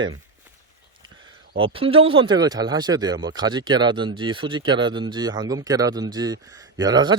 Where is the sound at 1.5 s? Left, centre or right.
Right.